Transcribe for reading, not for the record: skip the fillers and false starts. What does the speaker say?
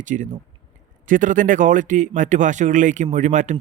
ചിത്രത്തിന്റെ ക്വാളിറ്റി മറ്റു ഭാഷകളിലേക്കും മൊഴിമാറ്റം.